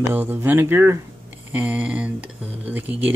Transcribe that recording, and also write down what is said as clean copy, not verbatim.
Smell the vinegar, and they can get